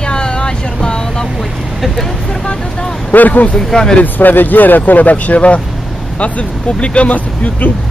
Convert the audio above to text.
Ajer la ochi. Ai observat deodată. Oricum sunt camere de supraveghere acolo, dacă ceva. Asta publicăm asta pe YouTube.